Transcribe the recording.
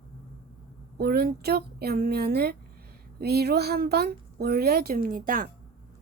오른쪽 옆면을 위로 한번 올려줍니다.